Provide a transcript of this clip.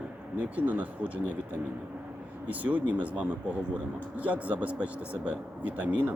необхідне надходження вітамінів. І сьогодні ми з вами поговоримо, як забезпечити себе вітамінами.